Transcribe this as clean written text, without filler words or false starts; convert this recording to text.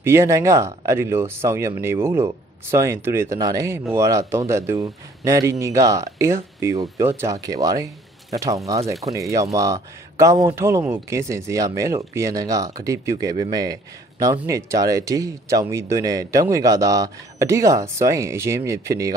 BNI ကအဲ့ဒီလိုဆောင်ရွက်မနေဘူးလို့ စွမ်းအင်သုတေသနနဲ့မူဝါဒသုံးသပ်သူနန်ဒီနီက AFP ကိုပြောကြားခဲ့ပါတယ်။ 2050ခုနှစ်အရောက်မှာကာဗွန်ထုတ်လုပ်မှုကင်းစင်စေရမယ်လို့ BNN ကကတိပြုခဲ့ပေမဲ့ နောက်နှစ်ကြာတဲ့အထိ ကြောင်မီးသွေးနဲ့ဓာတ်ငွေ့ကသာအဓိကစွမ်းအင်အရင်းမြစ်ဖြစ်နေက